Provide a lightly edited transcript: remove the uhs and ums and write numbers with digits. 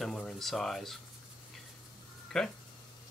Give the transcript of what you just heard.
Similar in size. Okay.